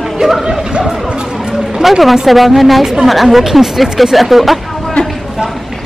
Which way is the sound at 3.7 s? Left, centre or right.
Centre.